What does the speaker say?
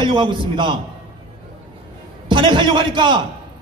하려고 하고 있습니다. 탄핵하려고 하니까.